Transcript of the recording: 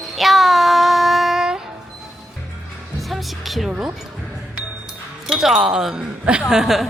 열 30km로 도전!